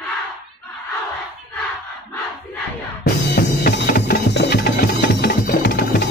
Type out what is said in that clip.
(no speech)